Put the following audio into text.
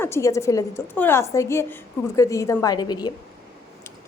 ঠিক আছে ফেলে দিত। তো রাস্তায় গিয়ে কুকুরকে দিয়ে দিতাম বাইরে বেরিয়ে।